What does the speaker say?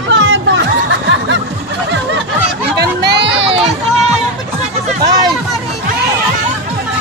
Ingkan ne. Bye.